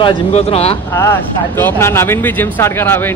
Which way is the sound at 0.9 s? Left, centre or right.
Centre.